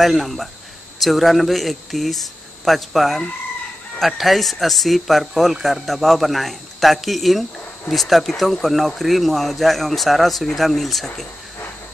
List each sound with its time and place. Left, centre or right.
0.0 s a man's voice: centre